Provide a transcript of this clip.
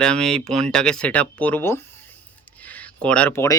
আমি এই পন্ডটাকে set up করবো, করার পরে।